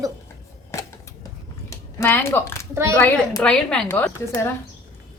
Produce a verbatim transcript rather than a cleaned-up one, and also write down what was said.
Mango, dried dried mango చూసారా?